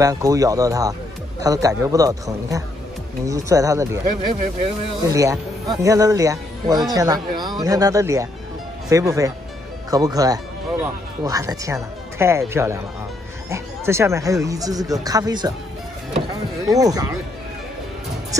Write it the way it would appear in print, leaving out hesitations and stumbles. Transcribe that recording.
般狗咬到它，它都感觉不到疼。你看，你就拽它的脸，这脸，你看它的脸，我的天哪！你看它的脸，肥不肥？可不可爱？我的天哪，太漂亮了啊！哎，这下面还有一只这个咖啡色，哦。这。